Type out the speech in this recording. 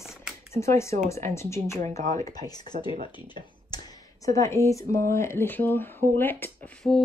Some soy sauce and some ginger and garlic paste, because I do like ginger. So that is my little haulette for